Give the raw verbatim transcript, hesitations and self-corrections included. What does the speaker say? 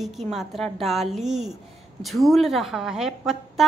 की मात्रा डाली, झूल रहा है पत्ता।